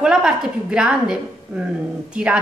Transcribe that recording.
Con la parte più grande tirate.